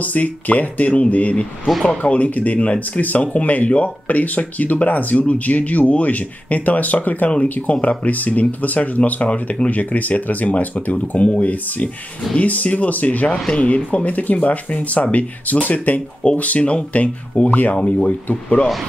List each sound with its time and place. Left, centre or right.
0.0 s speech: left
1.7 s speech: centre
2.0 s speech: left